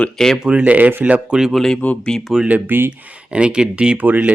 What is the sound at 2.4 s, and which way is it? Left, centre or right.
Speech, right.